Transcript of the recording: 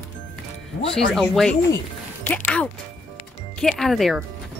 She's What are you awake. doing? Get out. Get out of there.